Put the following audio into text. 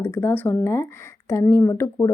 அதுக்கு தான் சொன்னேன், தண்ணி மட்டும் கூட.